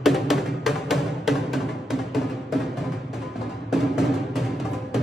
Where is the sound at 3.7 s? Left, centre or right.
Centre.